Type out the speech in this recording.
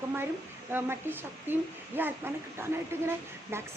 മറ്റു ശക്തിയും ഈ ആത്മാനെ കിട്ടാനായിട്ട് ഇങ്ങനെ.